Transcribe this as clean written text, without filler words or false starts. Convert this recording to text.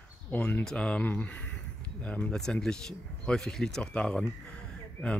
Und letztendlich häufig liegt es auch daran,